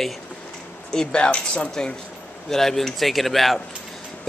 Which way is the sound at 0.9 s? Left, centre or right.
Centre.